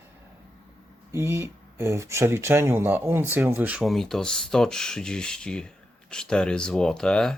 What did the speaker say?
I w przeliczeniu na uncję wyszło mi to 134 zł.